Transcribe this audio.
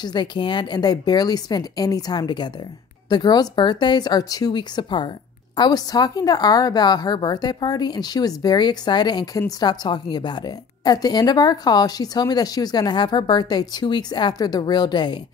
As they can, and they barely spend any time together. The girls' birthdays are 2 weeks apart. I was talking to R about her birthday party, and she was very excited and couldn't stop talking about it. At the end of our call, she told me that she was going to have her birthday 2 weeks after the real day.